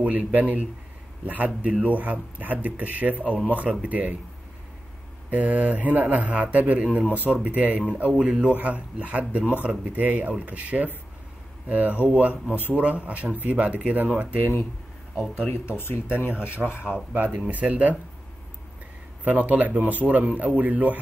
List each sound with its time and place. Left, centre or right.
0.0 s speech: right
5.3 s speech: right
7.1 s speech: right
14.4 s speech: left
15.5 s speech: left
17.1 s speech: right
19.2 s speech: right